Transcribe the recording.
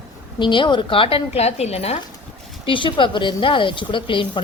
நீங்கள் ஒரு cotton cloth இல்லைன்னா டிஷ்யூ பேப்பர் இருந்தால் அதை வச்சு கூட க்ளீன் பண்ணலாம்.